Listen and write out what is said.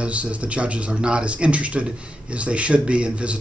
Is the judges are not as interested as they should be in visitation.